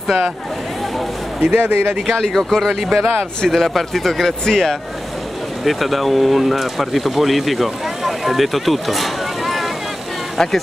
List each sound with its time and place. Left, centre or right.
1.4 s speech: right
2.1 s speech: centre